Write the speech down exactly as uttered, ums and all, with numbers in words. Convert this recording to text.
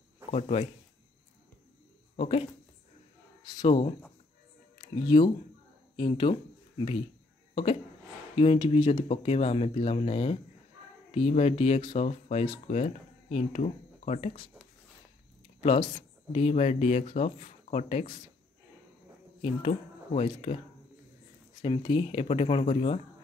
Cot y, okay? So u into v, okay? U into v ଯଦି ପକାଇବା ଆମେ ପିଲାମାନେ, d by dx of y square into cot x plus d by dx of cot x into y square. ସେମିତି ଏପଟେ କ'ଣ କରିବା?